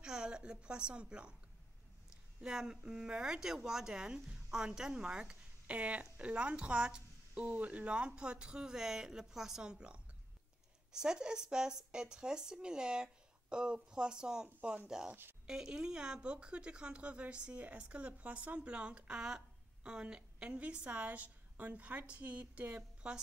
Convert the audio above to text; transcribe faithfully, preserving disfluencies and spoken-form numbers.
Appelle le poisson blanc. La mer de Wadden en Danemark est l'endroit où l'on peut trouver le poisson blanc. Cette espèce est très similaire au poisson bandel. Et il y a beaucoup de controverses: est-ce que le poisson blanc a un envisage une partie des poissons.